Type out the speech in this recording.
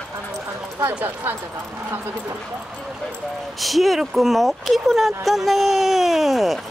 シエル君も大きくなったね。